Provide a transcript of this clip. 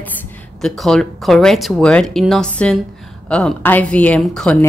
The correct word, Innoson IVM Connect.